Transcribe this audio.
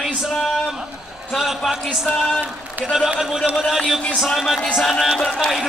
Islam ke Pakistan. Kita doakan mudah-mudahan Yuki selamat di sana, berkah.